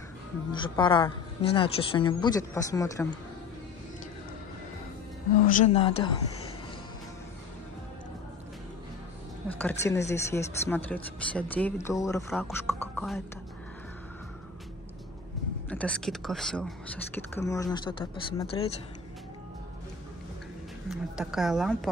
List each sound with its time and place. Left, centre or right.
0.5 s a woman's voice: centre
5.6 s speech: left
9.5 s a woman's voice: centre
15.7 s speech: centre
20.9 s speech: centre